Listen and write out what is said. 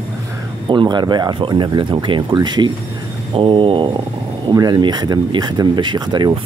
والمغاربة يعرفوا ان بلادهم كاين كل شيء، وبنادم يخدم يخدم باش يقدر يوفر.